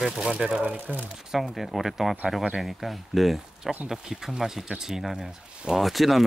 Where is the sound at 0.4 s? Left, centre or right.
Right.